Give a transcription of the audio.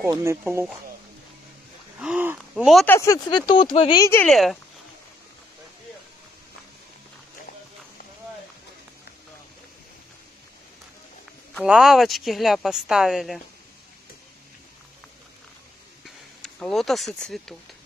Конный плуг. Лотосы цветут, вы видели? Лавочки, гля, поставили. Лотосы цветут.